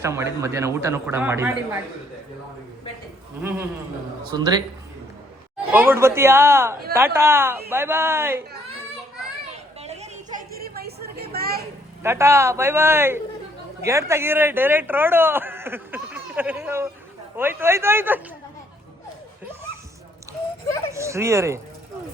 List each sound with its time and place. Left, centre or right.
0.0 s speech: centre
4.3 s speech: centre
5.7 s speech: centre
9.8 s a sound: right
10.8 s vehicle: right
12.0 s speech: centre
20.9 s speech: centre